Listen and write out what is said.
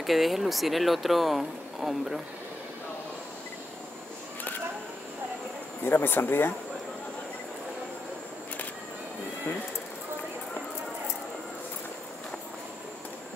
Que dejes lucir el otro hombro. Mira, me sonríe.